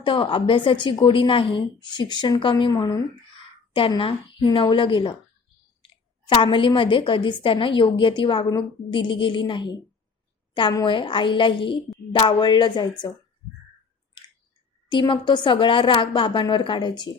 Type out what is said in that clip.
तर अभ्यासाची गोडी नाही, शिक्षण कमी म्हणून त्यांना हिणवलं गेलं. फॅमिलीमध्ये कधीच त्यांना योग्य ती वागणूक दिली गेली नाही. त्यामुळे आईलाही डावललं जायचं. ती मग तो सगळा राग बाबांवर काढायची.